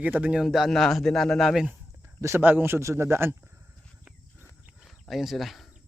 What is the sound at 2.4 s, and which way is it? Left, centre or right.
Speech, right.